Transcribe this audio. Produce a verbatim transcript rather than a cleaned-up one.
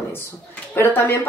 Eso. Pero también